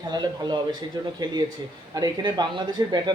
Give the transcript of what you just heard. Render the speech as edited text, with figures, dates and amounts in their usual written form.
খেলালে ভালো হবে, সেই জন্য খেলিয়েছে। আর এখানে বাংলাদেশের ব্যাটার।